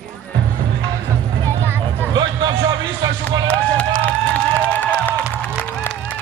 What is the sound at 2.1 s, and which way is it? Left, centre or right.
Speech, right.